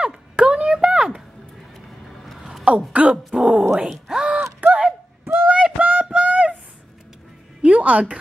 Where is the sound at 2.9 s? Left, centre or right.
Right.